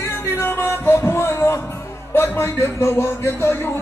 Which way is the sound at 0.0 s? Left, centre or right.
Left.